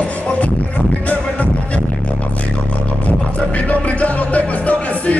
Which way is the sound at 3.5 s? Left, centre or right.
Left.